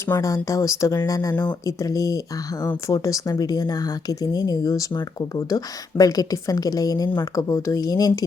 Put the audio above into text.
ಮಾಡೋ ಅಂಥ ವಸ್ತುಗಳನ್ನ ನಾನು ಇದರಲ್ಲಿ ಫೋಟೋಸ್ನ, ವಿಡಿಯೋನ ಹಾಕಿದ್ದೀನಿ, ನೀವು ಯೂಸ್ ಮಾಡ್ಕೋಬೋದು. ಬೆಳಗ್ಗೆ ಟಿಫನ್ಗೆಲ್ಲ ಏನೇನು ಮಾಡ್ಕೋಬೋದು, ಏನೇನು.